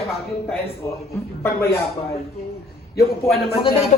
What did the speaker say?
Yung tiles, oh, pag mayaman. Yung upuan naman niya. Maganda ito.